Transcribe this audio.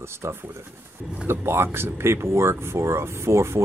The stuff with it. The box and paperwork for a 440.